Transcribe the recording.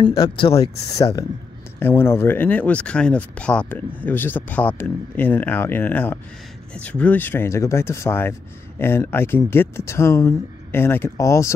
Up to like 7 and went over it, and it was kind of popping. It was just a popping in and out, in and out. It's really strange. I go back to 5 and I can get the tone, and I can also